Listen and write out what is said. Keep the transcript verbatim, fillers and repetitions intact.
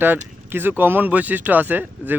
এটার কিছু কমন বৈশিষ্ট্য আছে যে।